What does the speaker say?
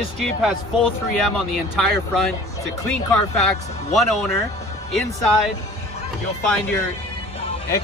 This Jeep has full 3M on the entire front. It's a clean Carfax, one owner. Inside, you'll find your